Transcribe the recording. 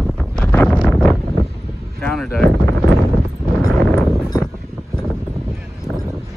Counter deck.